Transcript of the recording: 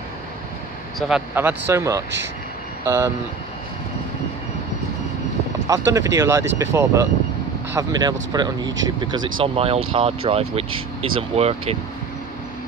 So I've had so much. I've done a video like this before, but I haven't been able to put it on YouTube because it's on my old hard drive, which isn't working.